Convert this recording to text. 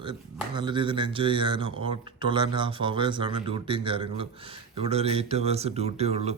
നല്ല രീതിയിൽ എൻജോയ് ചെയ്യാനോ 12.5 അവേഴ്സാണ് ഡ്യൂട്ടിയും കാര്യങ്ങളും. ഇവിടെ ഒരു 8 അവേഴ്സ് ഡ്യൂട്ടിയേ ഉള്ളൂ.